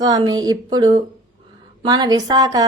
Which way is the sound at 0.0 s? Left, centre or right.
Centre.